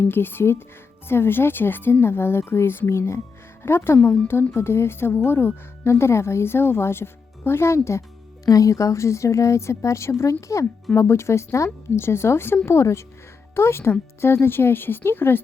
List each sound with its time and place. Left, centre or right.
0.0 s speech: left
3.6 s speech: left
4.5 s a woman's voice: left
8.6 s speech: left
10.9 s speech: left
12.0 s a woman's voice: left
12.6 s a woman's voice: left